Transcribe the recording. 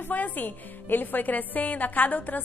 Foi assim, ele foi crescendo, a cada